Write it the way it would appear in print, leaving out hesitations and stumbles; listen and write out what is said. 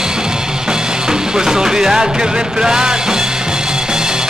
Pues olvidar que el refrán.